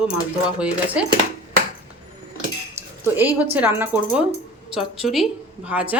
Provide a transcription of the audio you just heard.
মাছ ধোয়া হয়ে গেছে। তো এই হচ্ছে রান্না করব চচ্চড়ি ভাজা।